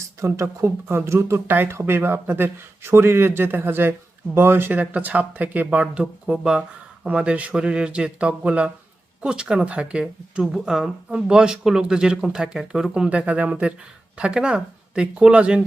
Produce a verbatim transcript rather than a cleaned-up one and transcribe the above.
স্তনটা খুব দ্রুত টাইট হবে বা আপনাদের শরীরের যে দেখা যায় বয়সের একটা ছাপ থাকে, বার্ধক্য বা আমাদের শরীরের যে ত্বকগুলা কুচকানো থাকে একটু, বয়স্ক লোকদের যেরকম থাকে আর কি, ওরকম দেখা যায় আমাদের থাকে না। তো এই কোলাজেন।